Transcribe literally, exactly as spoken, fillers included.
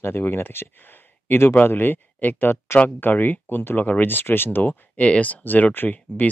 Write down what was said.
Te hoi kena thakishe. Etu para tu hoile ekta truck gari kuntu laga registration tu A S zero three B.